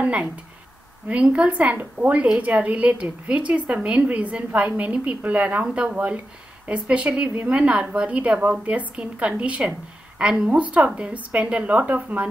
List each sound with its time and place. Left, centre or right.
0.0 s a woman's voice: right
1.5 s a woman's voice: right